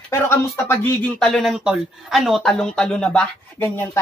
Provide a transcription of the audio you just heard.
Pero kamusta pagiging talunan, tol? Ano, talong-talo na ba? Ganyan.